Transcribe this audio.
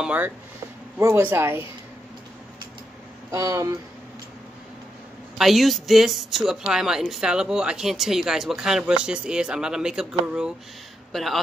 Walmart. Where was I? I use this to apply my Infallible. I can't tell you guys what kind of brush this is. I'm not a makeup guru, but I